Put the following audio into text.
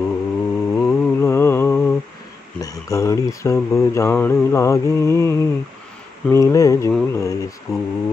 नगाड़ी सब जान लागी, मिले जुल स्कूल।